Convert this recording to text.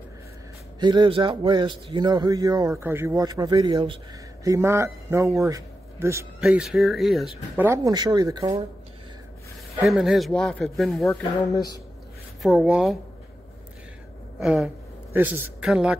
He lives out west. You know who you are because you watch my videos. He might know where this piece here is. But I'm going to show you the car. Him and his wife have been working on this for a while. This is kind of like